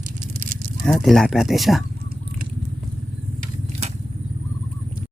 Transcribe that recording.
Ah, tilapia ata isa.